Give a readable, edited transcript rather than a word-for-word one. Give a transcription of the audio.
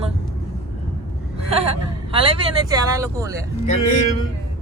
ہلے وی ایہنے چہرہ لکو لیا۔ کہندی۔